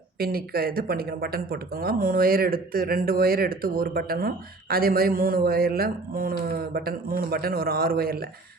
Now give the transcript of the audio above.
பின்னிக்க இது பண்ணிக்கணும், பட்டன் போட்டுக்கோங்க. 3 ஒயர் எடுத்து 2 ஒயர் எடுத்து ஒரு பட்டனும், அதே மாதிரி 3 ஒயரில் 3 பட்டன், 3 பட்டன் ஒரு 6 ஒயரில்.